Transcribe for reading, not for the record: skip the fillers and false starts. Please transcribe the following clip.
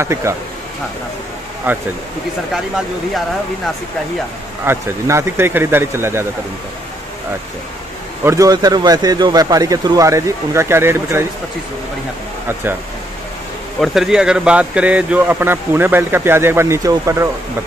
नासिक का? हाँ, नासिक का। अच्छा जी। क्योंकि सरकारी माल जो भी आ रहा है वो भी नासिक का ही आ रहा है। अच्छा जी, नासिक से ही खरीदारी चल रहा है ज़्यादातर उनका। अच्छा, और जो सर वैसे जो व्यापारी के थ्रू आ रहे हैं जी, उनका क्या रेट बिक रहा है जी? 25 रुपये बढ़िया। अच्छा, और सर जी अगर बात करें जो अपना पुणे बेल्ट का प्याज है, एक बार नीचे ऊपर।